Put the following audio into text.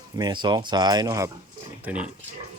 แม่สองสายเนาะครับ ตัวนี้